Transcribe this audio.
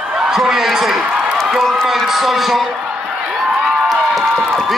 2018 Golf Men's Social.